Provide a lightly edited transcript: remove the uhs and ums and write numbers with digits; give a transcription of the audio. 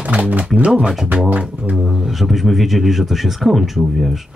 pilnować, bo żebyśmy wiedzieli, że to się skończył, wiesz.